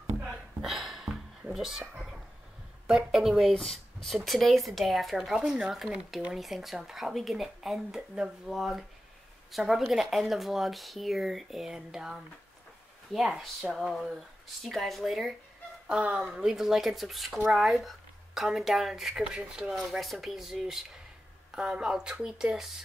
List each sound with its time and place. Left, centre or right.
0.6 s a sound: centre
1.5 s a child's voice: centre
3.5 s speech: centre
5.4 s speech: centre
16.3 s speech: centre
19.3 s speech: centre
19.7 s speech: centre